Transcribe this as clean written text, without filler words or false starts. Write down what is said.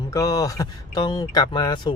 ก็ต้องกลับมาสู่